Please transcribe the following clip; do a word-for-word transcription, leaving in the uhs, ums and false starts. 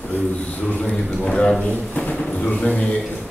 Z różnymi wymogami, z różnymi.